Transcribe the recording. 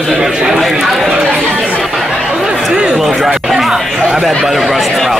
A little dry for me. I've had butter Brussels sprouts.